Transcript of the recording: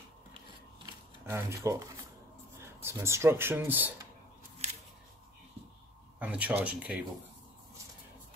And you've got some instructions and the charging cable.